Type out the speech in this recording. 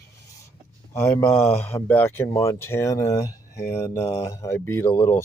I'm back in Montana, and I beat a little